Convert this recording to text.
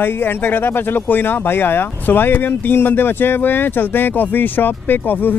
भाई एंड तक रहता है, पर चलो कोई ना, भाई आया। सो भाई अभी हम 3 बंदे बचे हुए हैं, चलते हैं कॉफ़ी शॉप पे, कॉफ़ी।